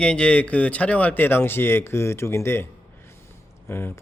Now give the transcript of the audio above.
이게 이제 그 촬영할 때 당시에 그쪽인데.